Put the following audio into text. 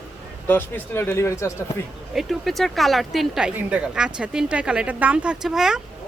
10 piece নিলে delivery চার্জটা free. এই টু পিসের কালার তিনটাই? তিনটা কালার। আচ্ছা, তিনটাই কালার। এটার দাম থাকছে ভাইয়া?